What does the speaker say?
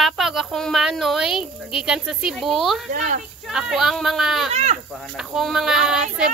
Papa, akong manoy gikan sa Cebu. Ako ang mga.